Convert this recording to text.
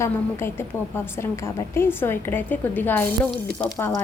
ఖమ్మంకైతే పోపు అవసరం కాబట్టి. సో ఇక్కడైతే కొద్దిగా ఆయిల్లో ఉద్దిపప్పు ఆవాలు.